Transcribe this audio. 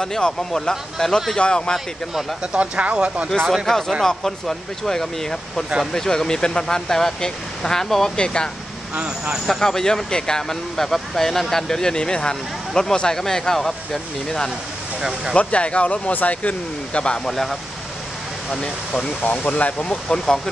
ตอนนี้ออกมาหมดแล้ว แต่รถทยอยออกมาติดกันหมดแล้ว แต่ตอนเช้าฮะตอนเช้า คือสวนเข้าสวนออกคนสวนไปช่วยก็มีครับ คนสวนไปช่วยก็มีเป็นพันๆแต่ว่าเกะทหารบอกว่าเกะกะ ใช่ ถ้าเข้าไปเยอะมันเกะกะมันแบบว่าไปนั่นกันเดี๋ยวจะหนีไม่ทัน รถมอเตอร์ไซค์ก็ไม่ให้เข้าครับเดี๋ยวหนีไม่ทัน ครับ รถใหญ่ก็เอารถมอเตอร์ไซค์ขึ้นกระบะหมดแล้วครับ ตอนนี้ขนของขนอะไรผมขนของขึ้น